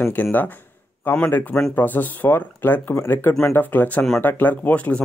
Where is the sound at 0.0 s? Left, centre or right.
Left.